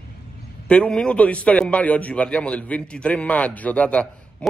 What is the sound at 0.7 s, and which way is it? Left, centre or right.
A man's voice, left.